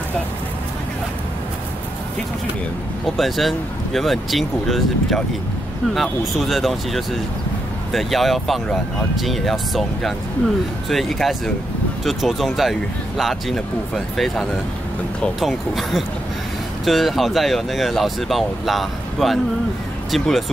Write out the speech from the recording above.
踢出去。我本身原本筋骨就是比较硬，那武术这东西就是的腰要放软，然后筋也要松这样子。所以一开始就着重在于拉筋的部分，非常的很痛痛苦。就是好在有那个老师帮我拉，不然进步的速。